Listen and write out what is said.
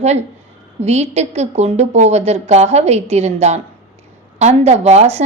வீட்டுக்கு கொண்டு போவதற்காக வைத்திருந்தான். அந்த வாசனை.